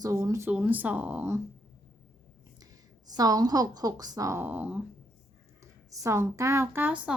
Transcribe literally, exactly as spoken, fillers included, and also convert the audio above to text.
ศูนย์ศูนย์สอง สองหกหกสอง สองเก้าเก้าสอง.